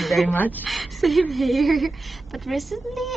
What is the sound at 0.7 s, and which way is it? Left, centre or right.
A woman's voice, centre.